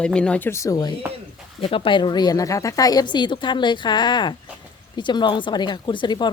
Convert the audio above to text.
มีน้อยชุดสวย เดี๋ยวก็ไปโรงเรียนนะคะ ทักทาย FC ทุกท่านเลยค่ะ พี่จำลองสวัสดีค่ะ คุณสิริพร